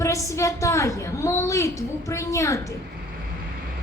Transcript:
Пресвятає, молитву прийняти.